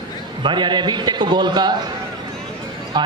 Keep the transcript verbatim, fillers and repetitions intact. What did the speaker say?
बारिया रे मीटे को गोल का।